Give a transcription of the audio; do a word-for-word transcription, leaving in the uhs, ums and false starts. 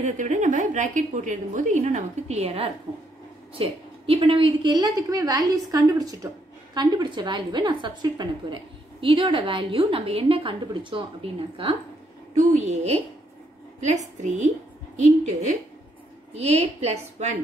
எழுதுறதை விட நம்ம பிராக்கெட் போட்டு எழுதும்போது இன்னும் நமக்கு கிளியரா இருக்கும். சரி, இப்போ நம்ம இதுக்கு எல்லாத்துக்குமே வேல்யூஸ் கண்டுபிடிச்சிட்டோம். கண்டுபிடிச்ச வேல்யூவை நான் சப்ஸ்டியூட் பண்ண போறேன். இதோட வேல்யூ நம்ம என்ன கண்டுபிடிச்சோம் அப்படின்னாக்கா two a plus three into a plus one.